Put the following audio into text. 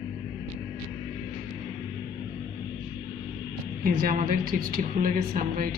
এই যে আমাদের চিপসটি খুলে গেছে, আমরা এটি।